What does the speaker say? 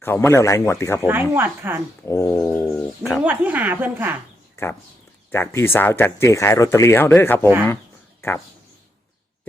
เขามาแล้วหลายงวดติครับผม หลายงวดค่ะ โอ้ ครับ มีงวดที่หาเพื่อนค่ะ ครับ จากพี่สาวจากเจขายลอตเตอรี่เฮาเด้อครับผม ครับ